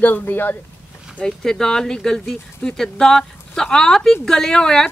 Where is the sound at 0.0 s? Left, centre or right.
Left.